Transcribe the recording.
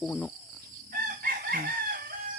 Puno.